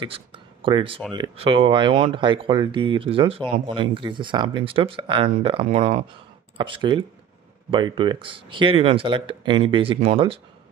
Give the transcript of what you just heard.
Credits only. So I want high quality results, so I'm going to increase the sampling steps and I'm going to upscale by 2x. Here you can select any basic models.